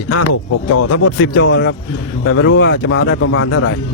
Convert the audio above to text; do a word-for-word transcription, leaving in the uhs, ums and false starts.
ห้า หก หกจอทั้งหมดสิบจอนะครับ แต่ไม่รู้ว่าจะมาได้ประมาณเท่าไหร่